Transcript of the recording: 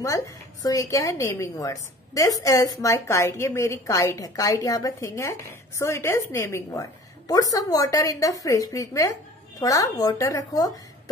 सो ये क्या है? Naming words. This is my kite, ये मेरी काइट है। काइट यहाँ पे थिंग है, so it is naming word. Put some water in the fridge, fridge में थोड़ा वाटर रखो।